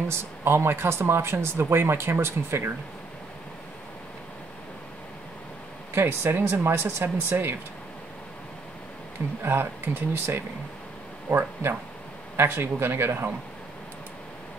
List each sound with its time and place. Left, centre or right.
0.1 s speech: right
5.9 s speech: right
9.4 s speech: right